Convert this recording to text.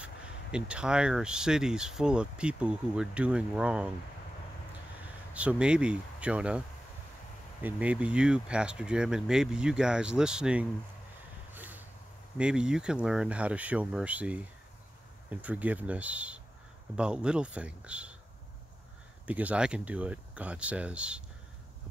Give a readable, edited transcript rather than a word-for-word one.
Entire cities full of people who were doing wrong. So maybe, Jonah, and maybe you, Pastor Jim, and maybe you guys listening, maybe you can learn how to show mercy and forgiveness about little things. Because I can do it, God says.